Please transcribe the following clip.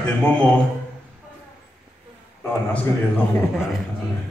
Okay, one more. Oh, no, that's going to be a long one, man.